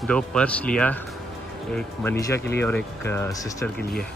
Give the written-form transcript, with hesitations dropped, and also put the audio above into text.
दो पर्स लिया, एक मनीषा के लिए और एक सिस्टर के लिए।